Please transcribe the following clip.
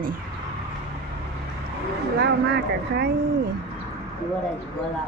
นี่ ลาวมาก็ไค สิบ่ได้ผัวลาว